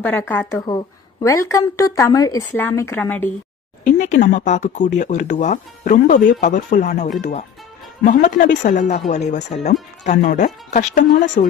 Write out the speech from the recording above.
Barakatuhu. Welcome to Tamil Islamic Remedy. இன்னைக்கு நம்ம பார்க்கக்கூடிய ஒரு துவா ரொம்பவே பவர்ஃபுல்லான ஒரு துவா. முகமது நபி ஸல்லல்லாஹு அலைஹி வஸல்லம் தன்னோட கஷ்டமான